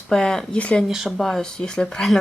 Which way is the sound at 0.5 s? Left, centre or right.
Left.